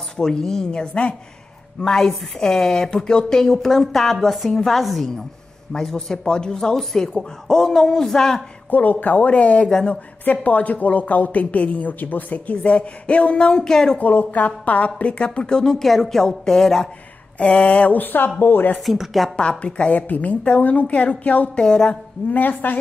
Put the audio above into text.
Folhinhas, né? Mas é porque eu tenho plantado assim em vasinho. Mas você pode usar o seco ou não usar, colocar orégano, você pode colocar o temperinho que você quiser. Eu não quero colocar páprica, porque eu não quero que altera o sabor, assim, porque a páprica é pimentão, eu não quero que altera nessa